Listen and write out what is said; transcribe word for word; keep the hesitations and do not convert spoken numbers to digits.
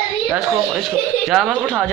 इसको इसको ज़्यादा मत उठा।